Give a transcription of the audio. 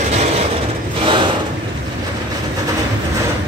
(no speech)